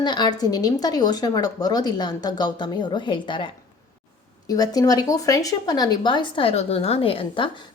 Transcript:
ಆಡ್ತೀನಿ, ನಿಮ್ಮ ಥರ ಯೋಚನೆ ಮಾಡೋಕ್ಕೆ ಬರೋದಿಲ್ಲ ಅಂತ ಗೌತಮಿ ಅವರು ಹೇಳ್ತಾರೆ. ಇವತ್ತಿನವರೆಗೂ ಫ್ರೆಂಡ್ಶಿಪ್ಪನ್ನು ನಿಭಾಯಿಸ್ತಾ ಇರೋದು ನಾನೇ ಅಂತ.